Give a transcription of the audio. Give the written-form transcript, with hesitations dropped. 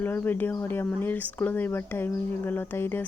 স্কুলের ভিডিও করিয়া মনির স্কুলে যাইবার টাইম হয়ে গেল, তাইরে।